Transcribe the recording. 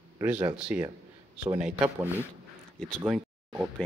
Results here. So when I tap on it, it's going to open.